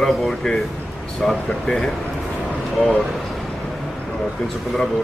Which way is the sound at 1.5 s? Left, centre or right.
Centre.